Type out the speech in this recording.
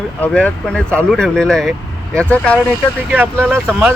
अव्याहतपणे चालू ठेवलेलं आहे. याचं कारण एकच आहे की आपल्याला समाज.